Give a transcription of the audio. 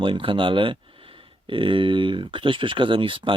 Moim kanale. Ktoś przeszkadza mi w spaniu.